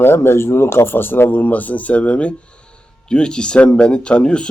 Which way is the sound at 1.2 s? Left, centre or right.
Left.